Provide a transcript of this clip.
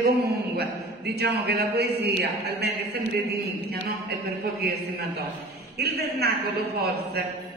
Comunque, diciamo che la poesia almeno è sempre di nicchia, no? E per pochi estimatori. Il vernacolo forse.